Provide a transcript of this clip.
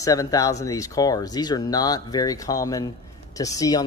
7,000 of these cars. These are not very common to see on